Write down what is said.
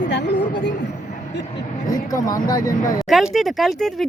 ಕಲ್ತಿದ್ದು ಕಲ್ತಿದ್ದು.